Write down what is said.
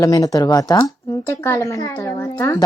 తరువాత. ఇంతకాలమైన తరువాత.